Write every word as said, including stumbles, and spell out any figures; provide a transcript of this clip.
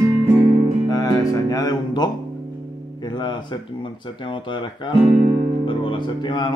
Eh, se añade un do, que es la séptima, séptima nota de la escala, pero la séptima